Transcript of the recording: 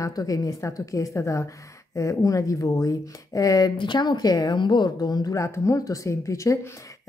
Che mi è stato chiesta da una di voi. Diciamo che è un bordo ondulato molto semplice.